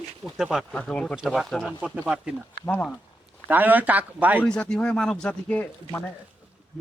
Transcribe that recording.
উঠতে পারতো, আক্রমণ করতে পারতো না। আক্রমণ করতে পারতি না। মামা, তাই ওই কাক ভাই পরিজাতি হয়ে মানব জাতিকে মানে।